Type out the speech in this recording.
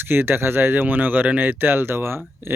কি দেখা যায় যে মনে করেন এই তেল দেওয়া।